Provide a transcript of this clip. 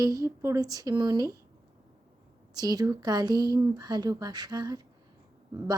এই পড়েছে মনে চিরকালীন ভালোবাসার।